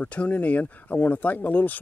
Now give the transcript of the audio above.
For tuning in. I want to thank my little